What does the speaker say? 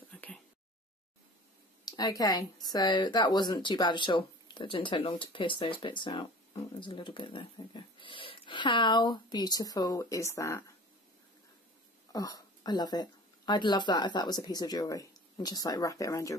Okay. Okay, so that wasn't too bad at all. That didn't take long to pierce those bits out. Oh, there's a little bit there. There we go. How beautiful is that? Oh, I love it. I'd love that if that was a piece of jewellery and just like wrap it around your